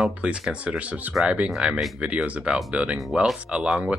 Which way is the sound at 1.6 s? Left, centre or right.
Centre.